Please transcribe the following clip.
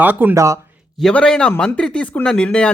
కాకుండా ఎవరైనా మంత్రి తీసుకున్న నిర్ణయాన్ని.